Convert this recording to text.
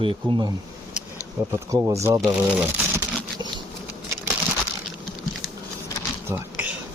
Яку ми випадково задавили. Так.